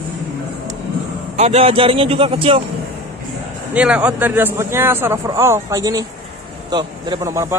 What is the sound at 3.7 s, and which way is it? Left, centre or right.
A man's voice, centre.